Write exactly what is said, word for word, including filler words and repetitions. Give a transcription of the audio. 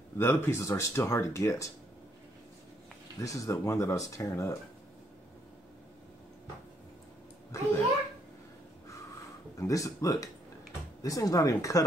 The other pieces are still hard to get. This is the one that I was tearing up. Look at that. And this, look, this thing's not even cut.